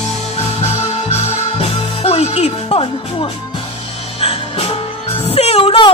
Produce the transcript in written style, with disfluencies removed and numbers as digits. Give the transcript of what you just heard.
唯一办法，只有。